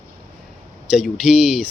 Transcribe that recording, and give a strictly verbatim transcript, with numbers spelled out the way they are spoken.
จะอยู่ที่